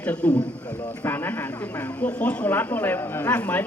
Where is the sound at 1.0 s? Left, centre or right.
Left.